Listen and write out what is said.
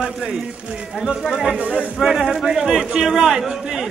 Please. And look straight ahead, please. To your right, please.